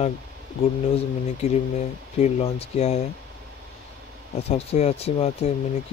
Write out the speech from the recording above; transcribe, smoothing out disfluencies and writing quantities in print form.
Good news मिनीक्लिप ने फिर launch किया है। और सबसे अच्छी बात है, मिनी।